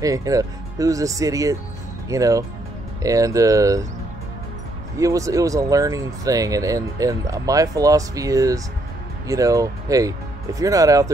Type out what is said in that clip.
You know, who's this idiot? You know, and it was a learning thing. And my philosophy is, you know, hey, if you're not out there